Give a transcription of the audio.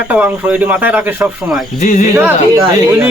একটা অংশ, এটি মাথায় রাখে সব সময়। জি জি দাদা। ঠিক আছে?